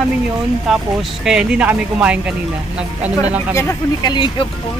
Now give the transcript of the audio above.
Namin yun, tapos kaya hindi na kami kumain kanina. Nag ano na lang kami. Yan ako ni Kalingap po.